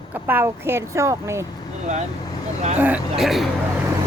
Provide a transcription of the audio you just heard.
กระเป๋าแขนซอกนี่ เงินหลาย เงินหลาย หลาย